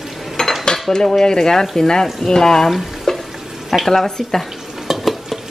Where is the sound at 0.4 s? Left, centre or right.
Left.